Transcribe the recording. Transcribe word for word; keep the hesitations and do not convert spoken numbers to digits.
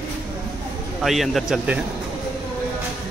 आइए अंदर चलते हैं।